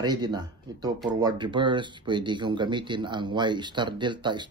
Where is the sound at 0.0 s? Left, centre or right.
Centre.